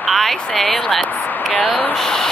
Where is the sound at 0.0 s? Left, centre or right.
Centre.